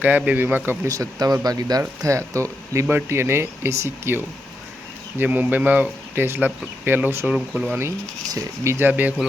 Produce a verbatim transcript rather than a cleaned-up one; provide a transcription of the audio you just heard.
કયા બે વીમા કંપની સત્તાવાર ભાગીદાર થયા? તો લિબર્ટી અને એસીક્યુ, જે મુંબઈમાં ટેસ્લા પહેલો શોરૂમ ખોલવાની છે. બીજા બે ખોલવા.